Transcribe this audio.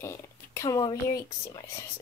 And come over here, you can see my